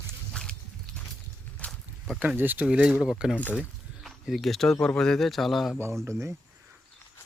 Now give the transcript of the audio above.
పక్కన just village కూడా పక్కనే ఉంటుంది. ఇది guest house purpose అయితే చాలా బాగుంటుంది.